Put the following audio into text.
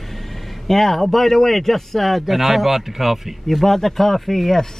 Yeah, oh, by the way, just... And I bought the coffee. You bought the coffee, yes.